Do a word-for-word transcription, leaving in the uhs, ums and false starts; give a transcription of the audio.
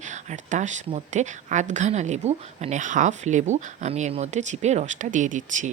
আর তার মধ্যে আধখানা লেবু, মানে হাফ লেবু আমি এর মধ্যে চিপে রসটা দিয়ে দিচ্ছি।